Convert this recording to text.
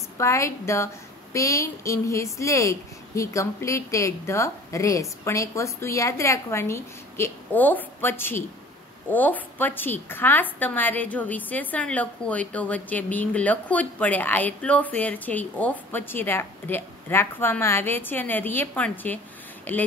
Despite the pain in his leg, he completed the race. પણ એક વસ્તુ યાદ રાખવાની કે ઓફ પછી ખાસ તમારે જો વિશેષણ લખવું હોય તો વચ્ચે બિંગ લખવું જ પડે. આ એટલો ફેર છે, એ ઓફ પછી રાખવામાં આવે છે અને રીએ પણ છે, એટલે.